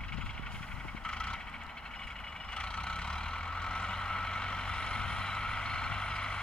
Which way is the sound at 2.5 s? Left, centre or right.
Left.